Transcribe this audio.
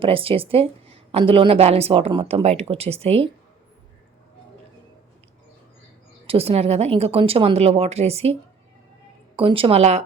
Press చేస్తే అందులో ఉన్న బ్యాలెన్స్ వాటర్ మొత్తం బయటకు వచ్చేస్తాయి. చూస్తున్నారు కదా, ఇంకా కొంచెం అందులో వాటర్ వేసి కొంచెం అలా.